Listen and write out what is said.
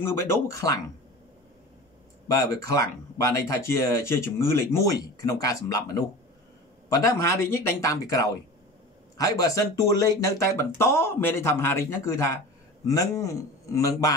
ងឺបេះដូងខ្លាំង បាទ វាខ្លាំង បាទ ន័យថាជាជំងឺលេខ1ក្នុងការសម្លាប់មនុស្ស ប៉ុន្តែមហារីកនេះដេញតាមពីក្រោយហើយ។ បើសិនតួលេខនៅតែបន្ត មានន័យថាមហារីកហ្នឹងគឺថានឹងបាន។